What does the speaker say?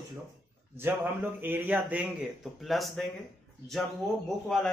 लो, जब हम लोग एरिया देंगे तो प्लस देंगे, जब वो बुक वाला।